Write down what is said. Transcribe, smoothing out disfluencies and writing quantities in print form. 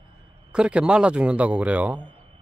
그렇게 말라 죽는다고 그래요.